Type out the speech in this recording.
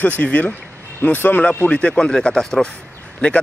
Civile, nous sommes là pour lutter contre les catastrophes. Les